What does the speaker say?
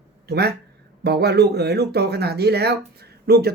ถูกไหมบอกว่าลูกเอ๋ยลูกโตขนาดนี้แล้ว ลูกจะ